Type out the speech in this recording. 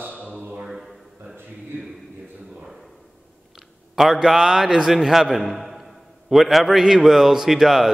O Lord, but to you give the glory. Our God is in heaven. Whatever he wills, he does.